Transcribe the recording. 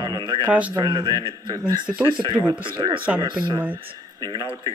В каждом институте при выпуске, ну, сами понимаете.